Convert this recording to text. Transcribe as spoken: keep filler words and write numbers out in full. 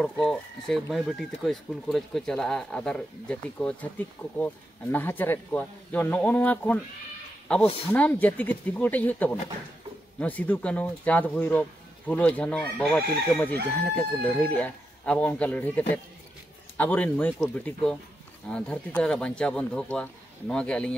को से मई बेटी तको स्कूल कॉलेज को चलाआ आदार जाति को छातिक को को नहाचारेद कोआ। जेमन नᱚ ᱱᱚᱣᱟ ᱠᱷᱚᱱ ᱟᱵᱚ ᱥᱟᱱᱟᱢ ᱡᱟᱹᱛᱤ ᱜᱮ ᱛᱤᱸᱜᱩ ᱠᱮᱴᱮᱡ ᱦᱩᱭᱩᱜ ᱛᱟᱵᱚᱱᱟ। ᱱᱚᱣᱟ ᱥᱤᱫᱩ ᱠᱟᱹᱱᱦᱩ, ᱪᱟᱸᱫ ᱵᱷᱳᱭᱨᱚᱵ, ᱯᱷᱩᱞᱳ ᱡᱷᱟᱱᱚ, ᱵᱟᱵᱟ ᱛᱤᱞᱠᱟᱹ ᱢᱟᱹᱡᱷᱤ ᱡᱟᱦᱟᱸ ᱞᱮᱠᱟ ᱠᱚ ᱞᱟᱹᱲᱦᱟᱹᱭ ᱞᱮᱜᱼᱟ, ᱟᱵᱚ ᱚᱱᱠᱟ ᱞᱟᱹᱲᱦᱟᱹᱭ ᱠᱟᱛᱮᱫ ᱟᱵᱚᱨᱮᱱ ᱢᱟᱹᱭ ᱠᱚ ᱵᱤᱴᱤ ᱠᱚ ᱫᱷᱟᱹᱨᱛᱤ ᱛᱟᱞᱟᱨᱮ ᱵᱟᱧᱪᱟᱣ ᱵᱚᱱ ᱫᱚᱦᱚ ᱠᱚᱣᱟ। ᱱᱚᱣᱟ ᱜᱮ ᱟᱹᱞᱤᱧᱟᱜ।